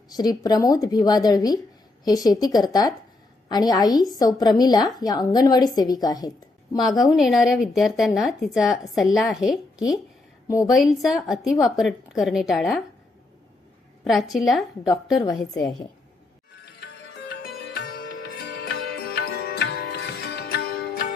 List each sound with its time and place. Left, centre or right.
0.1 s a woman's voice: centre
6.7 s speech: centre
14.0 s speech: centre
14.8 s a woman's voice: centre
16.8 s sitar: left